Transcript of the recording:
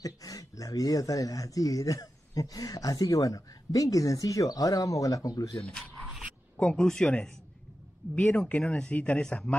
Los videos salen así, ¿viste? Así que bueno, ven qué sencillo. Ahora vamos con las conclusiones. Conclusiones. Vieron que no necesitan esas